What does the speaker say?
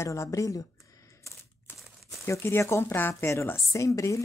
Pérola brilho. Eu queria comprar a pérola sem brilho.